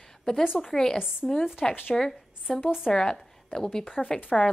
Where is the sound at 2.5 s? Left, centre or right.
Centre.